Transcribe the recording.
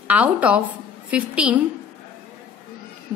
Out of 15.